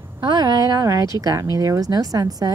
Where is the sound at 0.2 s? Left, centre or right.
Right.